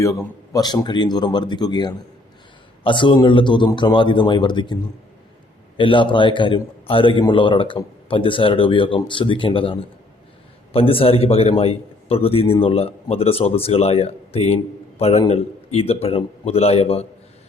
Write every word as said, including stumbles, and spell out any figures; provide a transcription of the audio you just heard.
ഉപയോഗം വർഷം കഴിയുന്തോറും വർദ്ധിക്കുകയാണ്. അസുഖങ്ങളുടെ തോതും ക്രമാതീതമായി വർദ്ധിക്കുന്നു. എല്ലാ പ്രായക്കാരും ആരോഗ്യമുള്ളവരടക്കം പഞ്ചസാരയുടെ ഉപയോഗം ശ്രദ്ധിക്കേണ്ടതാണ്. പഞ്ചസാരയ്ക്ക് പകരമായി പ്രകൃതിയിൽ നിന്നുള്ള മധുരസ്രോതസ്സുകളായ തേൻ, പഴങ്ങൾ, ഈത്തപ്പഴം മുതലായവ.